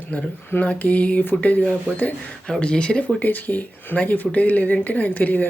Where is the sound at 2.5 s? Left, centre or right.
Left.